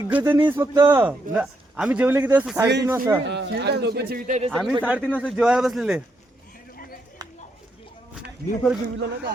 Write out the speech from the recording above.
जणीच फक्त. आम्ही जेवले किती वाजता? 3:30 वाजता. आम्ही 3:30 वाजता जेवायला बसलेले. मी खरं जेवलं.